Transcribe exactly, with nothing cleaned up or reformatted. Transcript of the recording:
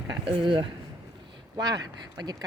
เออ ว่าบรรยากาศ